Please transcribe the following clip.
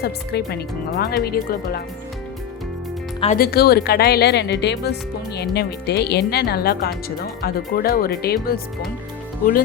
Subscribe பண்ணிக்கோங்க. வாங்க வீடியோக்குள்ளே போகலாம். அதுக்கு ஒரு கடாயில் 2 டேபிள் ஸ்பூன் எண்ணெய் விட்டு எண்ணெய் நல்லா காய்ச்சதும் அது கூட 1 டேபிள் ஸ்பூன் உளுந்து.